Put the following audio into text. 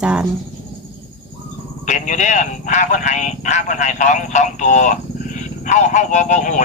จารย์ เป็นอยู่เด้อันหาเพิ่นให้สองตัว เฮาบ่ฮู้